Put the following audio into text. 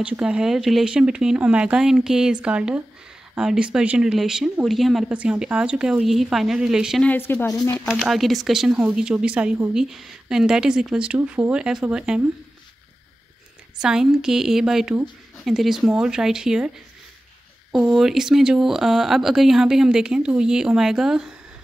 चुका है। Relation between omega and k is called dispersion relation और ये हमारे पास यहाँ पे आ चुका है और यही फाइनल रिलेशन है। इसके बारे में अब आगे डिस्कशन होगी जो भी सारी होगी। And that is equals to 4 F over m sine k A by 2 and there is mod right here। और इसमें जो अब अगर यहाँ पे हम देखें तो ये ओमेगा।